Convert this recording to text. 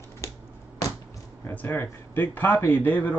That's Eric. Big Poppy, David.